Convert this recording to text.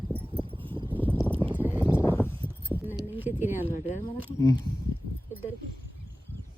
నుంచి తినే అలవాటు కదా మనకు ఇద్దరికి.